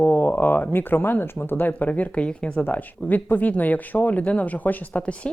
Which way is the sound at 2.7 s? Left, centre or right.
Left.